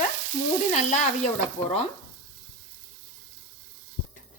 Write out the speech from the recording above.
மூடி நல்லா அவிய விட போகிறோம்.